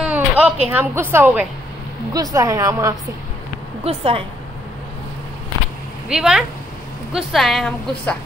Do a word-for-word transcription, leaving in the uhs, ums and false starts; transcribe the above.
Okay, हम गुस्सा हो गए, गुस्सा है हम आपसे, गुस्सा है विवान, गुस्सा है हम, गुस्सा।